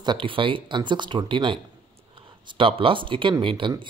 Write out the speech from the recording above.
635 and 629. Stop loss you can maintain